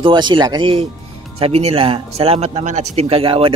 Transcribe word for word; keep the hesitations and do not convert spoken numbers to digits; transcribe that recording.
Tuwa sila kasi sabi nila, salamat naman at si Team Kagawad.